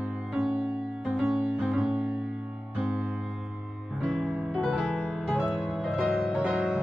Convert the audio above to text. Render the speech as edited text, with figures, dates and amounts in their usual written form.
(no speech)